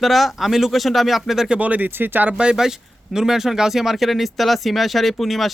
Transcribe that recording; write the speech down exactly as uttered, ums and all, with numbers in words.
আপনারা আমি লোকেশনটা আমি আপনাদেরকে বলে দিচ্ছি, চার বাই বাইশ নূর ম্যানশন, গাউসিয়া মার্কেটের নিচতলা, সীমা শাড়ি, পূর্ণিমা।